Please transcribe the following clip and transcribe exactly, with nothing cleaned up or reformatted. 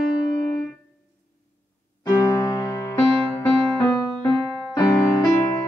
(no speech)